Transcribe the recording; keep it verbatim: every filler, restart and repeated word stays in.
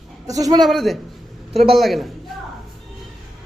তা চশমাটা আমারে দে, তোর ভাল লাগে না।